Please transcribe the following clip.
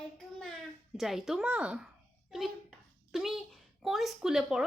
যাই তো মা। তুমি তুমি কোন স্কুলে পড়ো?